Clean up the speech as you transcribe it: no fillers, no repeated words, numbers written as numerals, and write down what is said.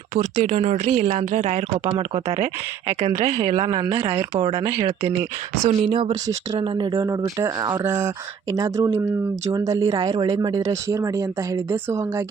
ಪೂರ್ತಿ ವಿಡಿಯೋ ನೋಡಿರಿ, ಇಲ್ಲಾಂದರೆ ರಾಯರ್ ಕೋಪ ಮಾಡ್ಕೋತಾರೆ. ಯಾಕಂದರೆ ಎಲ್ಲ ನಾನು ರಾಯರ್ ಪವಾಡನ ಹೇಳ್ತೀನಿ. ಸೊ ನೀನೇ ಒಬ್ಬರು ಸಿಸ್ಟ್ರ ನನ್ನ ವಿಡಿಯೋ ನೋಡಿಬಿಟ್ಟು ಅವ್ರ ಏನಾದರೂ ನಿಮ್ಮ ಜೀವನದಲ್ಲಿ ರಾಯರು ಒಳ್ಳೇದು ಮಾಡಿದರೆ ಶೇರ್ ಮಾಡಿ ಅಂತ ಹೇಳಿದ್ದೆ. ಸೊ ಹಾಗಾಗಿ.